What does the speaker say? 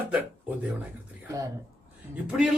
கர்த்தர் உன் தேவனாய் கர்த்தர் யார்? யாரு? இப்படி.